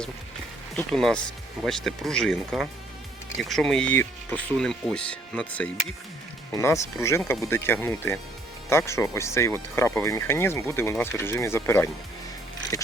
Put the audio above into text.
Тут у нас, бачите, пружинка. Якщо ми її посунемо ось на цей бік, у нас пружинка буде тягнути так, що ось цей от храповий механізм буде у нас в режимі запирання.